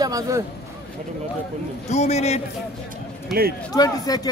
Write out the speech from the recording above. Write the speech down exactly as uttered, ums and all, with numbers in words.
Two minutes. Late. twenty seconds.